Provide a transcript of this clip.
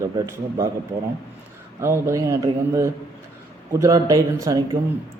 Updates வந்து பார்க்க போகிறோம். அதாவது பார்த்திங்கன்னா, நேற்றைக்கு வந்து குஜராத் டைட்டன்ஸ் அணிக்கும்